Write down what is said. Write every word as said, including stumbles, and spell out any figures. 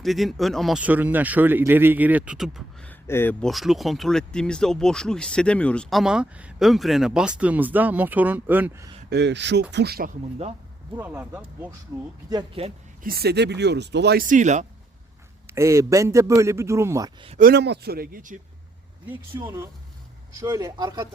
Bisikletin ön amortisöründen şöyle ileriye geriye tutup e, boşluğu kontrol ettiğimizde o boşluğu hissedemiyoruz. Ama ön frene bastığımızda motorun ön e, şu furş takımında buralarda boşluğu giderken hissedebiliyoruz. Dolayısıyla e, bende böyle bir durum var. Ön amortisöre geçip direksiyonu şöyle arka.